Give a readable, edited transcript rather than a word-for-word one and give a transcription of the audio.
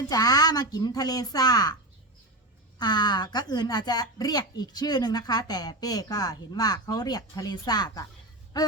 จ๋ามากินทะเลซ่า ก็อื่นอาจจะเรียกอีกชื่อหนึ่งนะคะ แต่เป้ก็เห็นว่าเขาเรียกทะเลซ่าก็